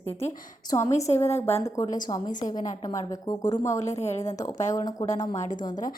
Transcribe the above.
ಸ್ವಾಮಿ ಸೇವೆದಾಗ ಬಂದ ಕೂಡಲೇ ಸ್ವಾಮಿ ಸೇವೆನ ಅಟ್ಟ ಮಾಡಬೇಕು. ಗುರು ಮೌಲ್ಯರು ಹೇಳಿದಂಥ ಉಪಾಯಗಳನ್ನು ಕೂಡ ನಾವು ಮಾಡಿದ್ವು ಅಂದ್ರೆ.